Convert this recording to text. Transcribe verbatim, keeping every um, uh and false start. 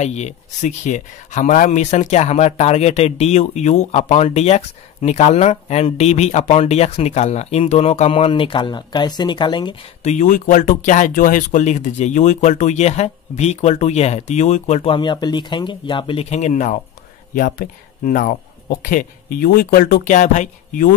आइए सीखिए। हमारा मिशन क्या है, हमारा टारगेट है d u upon d x निकालना and d v upon d x निकालना, इन दोनों का मान निकालना। कैसे निकालेंगे, तो u equal to क्या है, जो है इसको लिख दीजिए, u equal to ये है, v equal to ये है, तो u equal to हम यहाँ पे लिखेंगे, यहाँ पे लिखेंगे नाउ, यहाँ पे now. Okay, u equal to क्या है भाई, u।